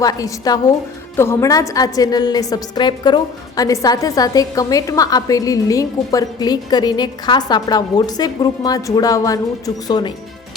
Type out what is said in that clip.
ઈચ્છતા હો તો હમણાં જ આ ચેનલને સબસ્ક્રાઈબ કરો અને સાથે સાથે કમેન્ટમાં આપેલી લિંક ઉપર ક્લિક કરીને ખાસ આપણા વોટ્સએપ ગ્રુપમાં જોડાવવાનું ચૂકશો નહીં.